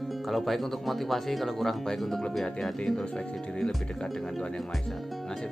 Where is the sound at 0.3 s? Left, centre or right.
Centre.